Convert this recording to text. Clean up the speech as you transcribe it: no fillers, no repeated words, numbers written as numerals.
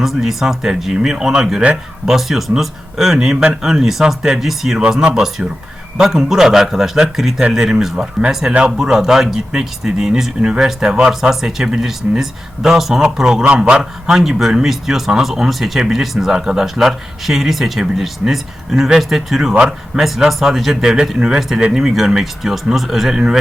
Lisans tercihimi ona göre basıyorsunuz. Örneğin ben ön lisans tercih sihirbazına basıyorum. Bakın burada arkadaşlar kriterlerimiz var. Mesela burada gitmek istediğiniz üniversite varsa seçebilirsiniz. Daha sonra program var. Hangi bölümü istiyorsanız onu seçebilirsiniz arkadaşlar. Şehri seçebilirsiniz. Üniversite türü var. Mesela sadece devlet üniversitelerini mi görmek istiyorsunuz? Özel üniversite